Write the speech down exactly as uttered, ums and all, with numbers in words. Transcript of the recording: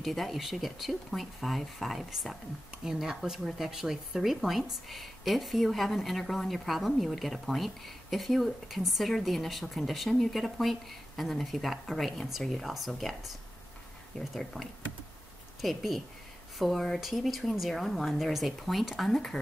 Do that, you should get two point five five seven. And that was worth actually three points. If you have an integral in your problem, you would get a point. If you considered the initial condition, you'd get a point. And then if you got a right answer, you'd also get your third point. Okay, B. For t between zero and one, there is a point on the curve.